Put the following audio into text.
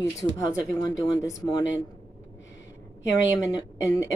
YouTube, how's everyone doing this morning? Here I am in